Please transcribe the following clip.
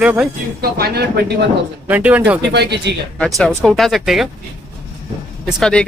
रहे हो भाई? जी, उसका फाइनल 21,000। 21,000। 55 kg का। अच्छा, उसको उठा सकते हैं क्या? इसका देख।